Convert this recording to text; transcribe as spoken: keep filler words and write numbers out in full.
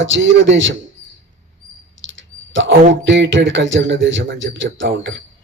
ప్రాచీన దేశం, the outdated culture ఉన్న దేశం అని చెప్పి చెప్తా ఉంటారు.